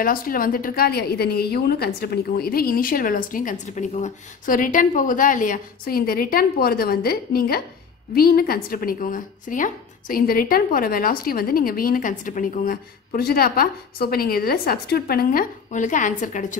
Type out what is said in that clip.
வெலாசிட்டியில் வந்துட்டு இருக்கா இல்லையா? இதை நீங்கள் யூன்னு கன்சிடர் பண்ணிக்கோங்க. இதை இனிஷியல் வெலாசிட்டியும் கன்சிடர் பண்ணிக்கோங்க. ஸோ ரிட்டர்ன் போகுதா இல்லையா? ஸோ இந்த ரிட்டர்ன் போகிறத வந்து நீங்கள் வின்னு கன்சிடர் பண்ணிக்கோங்க. சரியா? ஸோ இந்த ரிட்டர்ன் போகிற வெலாசிட்டி வந்து நீங்கள் வின்னு கன்சிடர் பண்ணிக்கோங்க. புரிஞ்சுதாப்பா? ஸோ இப்போ நீங்கள் இதில் சப்ஸ்டியூட் பண்ணுங்கள், உங்களுக்கு ஆன்சர் கிடச்சிரும்.